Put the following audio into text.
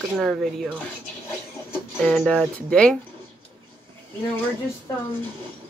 With another video. And today, you know, we're just